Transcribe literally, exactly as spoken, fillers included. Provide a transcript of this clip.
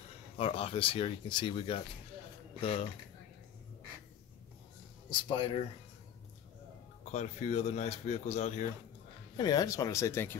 Our office here, you can see we got the Spider, quite a few other nice vehicles out here. Anyway, I just wanted to say thank you.